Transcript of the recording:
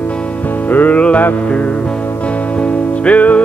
Her laughter spills.